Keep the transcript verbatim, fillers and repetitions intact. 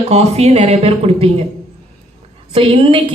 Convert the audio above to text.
காஃபியும் நிறைய பேர் குடிப்பீங்க. ஸோ இன்னைக்கு.